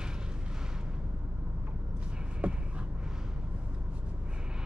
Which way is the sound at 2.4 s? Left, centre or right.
Right.